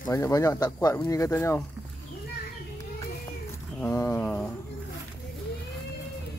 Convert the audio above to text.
Banyak-banyak tak kuat bunyi katanya. Ha.